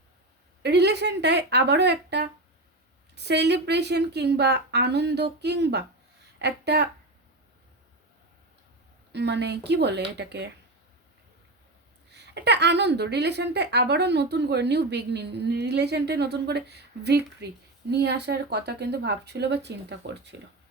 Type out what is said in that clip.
রিলেশনটায় আবারও একটা সেলিব্রেশন কিংবা আনন্দ কিংবা একটা, মানে কি বলে এটাকে, একটা আনন্দ, রিলেশনটা আবারও নতুন করে নিউ বিগনিং, রিলেশনটা নতুন করে ভিক্টরি নিয়ে আসার কথা কিন্তু ভাবছিল বা চিন্তা করছিল।